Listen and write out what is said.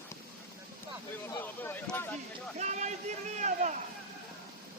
Право, иди влево!